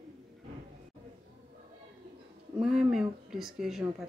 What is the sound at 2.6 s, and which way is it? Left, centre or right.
Speech, centre.